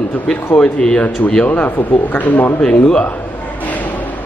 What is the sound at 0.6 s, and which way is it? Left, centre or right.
Speech, centre.